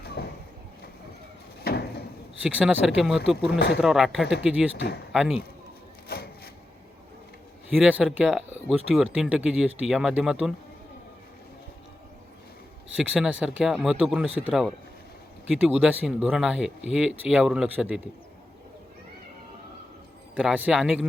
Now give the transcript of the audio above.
शिक्षणासारख्या महत्त्वपूर्ण क्षेत्रावर 18% GST आणि हिऱ्यासारख्या गोष्टीवर 3% GST या माध्यमातून शिक्षणासारख्या महत्त्वपूर्ण क्षेत्रावर किती उदासीन धोरण आहे हेच यावरून लक्षात येते. तर असे अनेक.